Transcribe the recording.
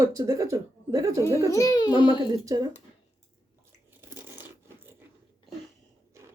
করছে, দেখেছো দেখেছো দেখেছো, মাম্মাকে দিচ্ছে না।